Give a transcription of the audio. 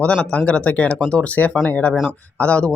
நான் தங்குறதுக்கு எனக்கு வந்து ஒரு சேஃபான இடம் வேணும். அதாவது.